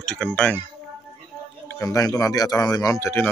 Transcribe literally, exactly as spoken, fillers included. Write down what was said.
Di Kenteng. Di Kenteng itu nanti acara nanti malam, jadi.